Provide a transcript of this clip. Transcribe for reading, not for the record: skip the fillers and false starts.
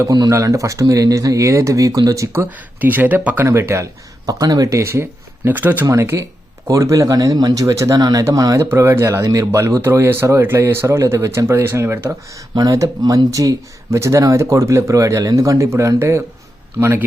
లేకుండా ఉండాలంటే ఫస్ట్ మీరు ఏం చేసినా ఏదైతే వీక్ ఉందో చిక్కు తీసి అయితే పక్కన పెట్టేయాలి. పక్కన పెట్టేసి నెక్స్ట్ వచ్చి మనకి కోడిపిల్లకు అనేది మంచి వెచ్చదనాన్ని అయితే మనం అయితే ప్రొవైడ్ చేయాలి. అది మీరు బల్బు త్రో చేస్తారో ఎట్లా చేస్తారో లేకపోతే వెచ్చని ప్రదేశంలో పెడతారో మనమైతే మంచి వెచ్చదనం అయితే కోడిపిల్లకు ప్రొవైడ్ చేయాలి. ఎందుకంటే ఇప్పుడు అంటే మనకి.